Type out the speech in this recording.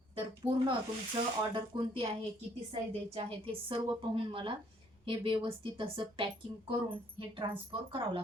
तर पूर्ण तुमचं ऑर्डर कोणती आहे, किती साईज द्यायचे आहे, हे सर्व पाहून मला हे व्यवस्थित असं पॅकिंग करून हे ट्रान्सफर करावं लागतं.